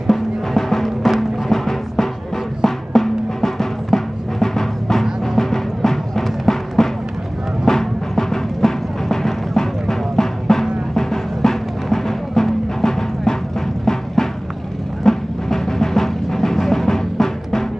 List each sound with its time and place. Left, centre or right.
0.0 s music: centre